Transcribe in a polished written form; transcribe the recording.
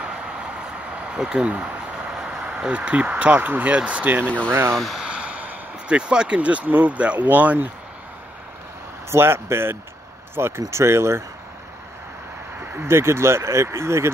Fucking those people talking heads standing around. If they fucking just moved that one flatbed fucking trailer, they could let